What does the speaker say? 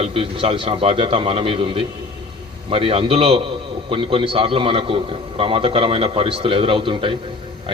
కల్పించాల్సిన బాధ్యత మన మీద ఉంది. మరి అందులో కొన్నిసార్లు మనకు ప్రమాదకరమైన పరిస్థితులు ఎదురవుతుంటాయి.